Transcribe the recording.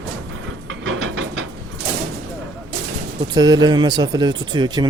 Bu TR'lerin mesafeleri tutuyor. Kimin